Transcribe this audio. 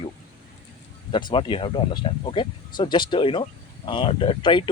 That's what you have to understand. Okay, so just try to.